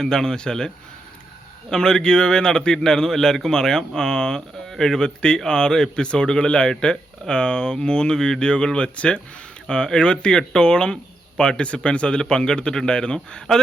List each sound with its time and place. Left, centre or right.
0.0 s a man's voice: centre
1.7 s a man's voice: centre